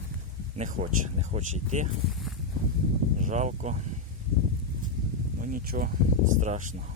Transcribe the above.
Не хоче, не хоче йти. Жалко. Ну нічого страшного.